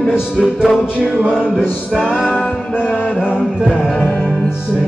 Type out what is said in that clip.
Mister, don't you understand that I'm dancing?